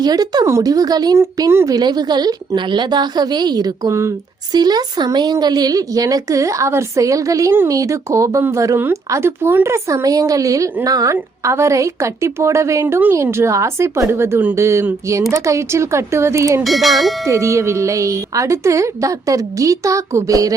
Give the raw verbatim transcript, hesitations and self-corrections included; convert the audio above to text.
எடுத்த முடிவுகளின் பின் விளைவுகள் நல்லதாகவே இருக்கும். சில சமயங்களில் எனக்கு அவர் செயல்களின் மீது கோபம் வரும். அது போன்ற சமயங்களில் நான் அவரை கட்டி போட வேண்டும் என்று ஆசைப்படுவதுண்டு. எந்த கயிற்றில் கட்டுவது என்றுதான் தெரியவில்லை. அடுத்து டாக்டர் கீதா குபேரன்.